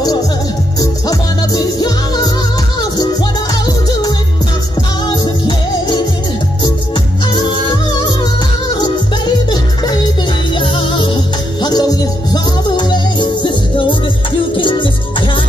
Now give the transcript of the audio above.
I wanna be yours, wanna hold you in my arms again. Oh, baby, baby, oh, I know you're far away, just know that you can just count.